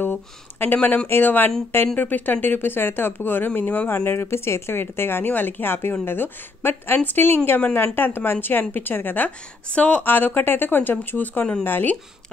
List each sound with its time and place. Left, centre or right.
0.0 s a sound: left
0.8 s speech: left
9.7 s speech: centre
10.0 s speech: left